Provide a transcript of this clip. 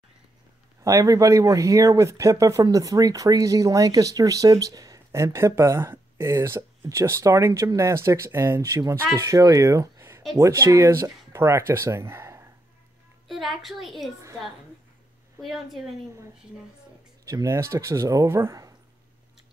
Hi everybody, we're here with Pippa from the Three Crazy Lancaster Sibs, and Pippa is just starting gymnastics and she wants to show you what she is practicing. It actually is done. We don't do any more gymnastics. Gymnastics is over?